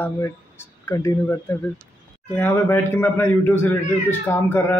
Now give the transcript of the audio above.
Continue करते हैं फिर। तो यहाँ पे बैठ के मैं अपना यूट्यूब से रिलेटेड कुछ काम कर रहा।